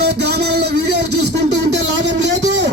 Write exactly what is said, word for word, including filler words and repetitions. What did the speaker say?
గ్రామాల్లో వీడియోలు చూసుకుంటూ ఉంటే లాభం లేదు.